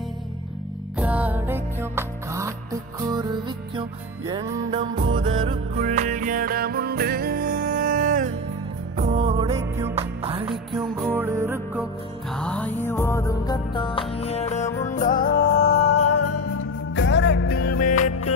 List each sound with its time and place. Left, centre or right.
0.9 s music: centre
4.3 s music: centre
9.5 s music: centre
9.9 s music: right
12.4 s music: centre; by 16.0 s left
16.0 s music: left
16.9 s music: left